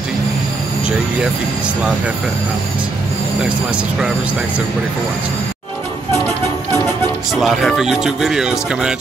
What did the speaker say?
Jefe, Slot Jefe out. Thanks to my subscribers. Thanks to everybody for watching. Slot Jefe YouTube videos coming at